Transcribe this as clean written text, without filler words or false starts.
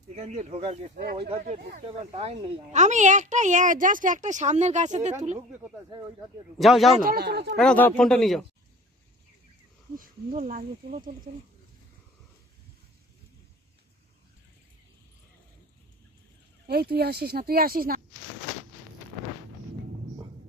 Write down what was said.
এখান দিয়ে ঢোকার গেছে, ওই ধার দিয়ে ঢুকতে টাইম নেই আমার। আমি একটা জাস্ট একটা সামনের গাছেতে তুলে ঢুকবে কোথায়? ওই ধার দিয়ে ঢুকবে। যাও যাও না। চলো চলো চলো। কেন, ধরো ফোনটা নিয়ে যাও। কি সুন্দর লাগছে, চলো চলো চলো। এই তুই আসিস না, তুই আসিস না।